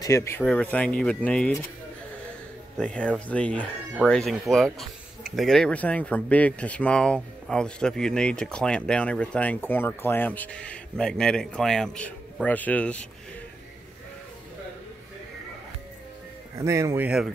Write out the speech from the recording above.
Tips for everything you would need. They have the brazing flux. They got everything from big to small, all the stuff you need to clamp down everything, corner clamps, magnetic clamps, brushes. And then we have